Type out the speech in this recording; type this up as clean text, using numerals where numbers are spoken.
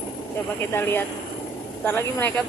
Coba kita lihat. Bentar lagi mereka.